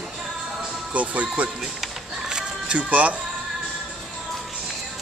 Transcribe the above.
Go for it quickly. Tupac.